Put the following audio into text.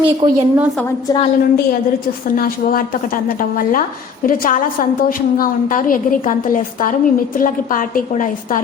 మీకు ఎన్నో సంవత్సరాల నుండి ఎదురు చూస్తున్న శుభవార్త ఒకటి అందటం వల్ల మీరు చాలా సంతోషంగా ఉంటారు. ఎగిరి గంతులేస్తారు. మీ మిత్రులకి పార్టీ కూడా ఇస్తారు.